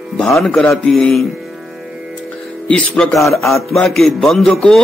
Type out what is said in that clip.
भान कराती हैं। इस प्रकार आत्मा के बंध को।